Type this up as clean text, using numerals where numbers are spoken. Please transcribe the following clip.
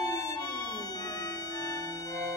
(no speech)